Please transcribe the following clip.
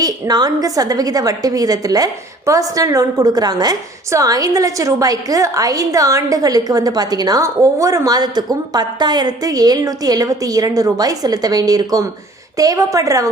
4% வட்டி விகிதத்தில் personal loan கொடுக்குறாங்க. ஸோ 5 லட்சம் ரூபாய்க்கு 5 ஆண்டுகளுக்கு வந்து பார்த்தீங்கன்னா ஒவ்வொரு மாதத்துக்கும் 10,772 ரூபாய் செலுத்த வேண்டியிருக்கும். தேவைப்படுறவங்க.